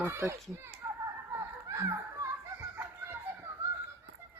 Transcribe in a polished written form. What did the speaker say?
Отакі.